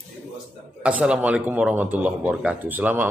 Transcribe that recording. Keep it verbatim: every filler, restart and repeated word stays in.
Assalamualaikum warahmatullahi wabarakatuh. Selamat.